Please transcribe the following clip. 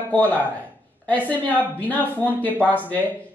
Call आ रहा है। ऐसे में आप बिना फोन के पास गए।